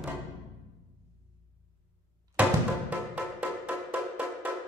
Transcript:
(no speech)